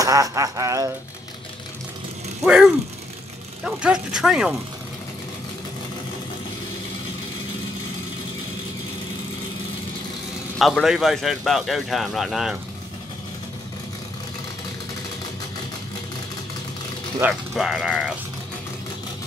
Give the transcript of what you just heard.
Woo! Don't touch the trim. I believe I said about go time right now. That's badass.